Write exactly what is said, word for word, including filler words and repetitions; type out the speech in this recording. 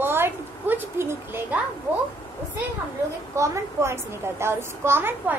Word कुछ भी निकलेगा वो उसे हम लोग एक कॉमन पॉइंट से निकलता है और उस कॉमन पॉइंट।